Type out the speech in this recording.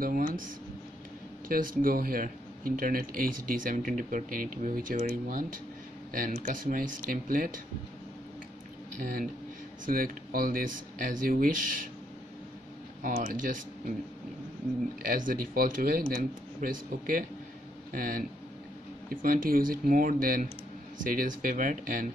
The ones, just go here, internet HD 720p or 1080p, whichever you want, and customize template, and select all this as you wish or just as the default way, then press OK. And if you want to use it more, then set it as favorite and.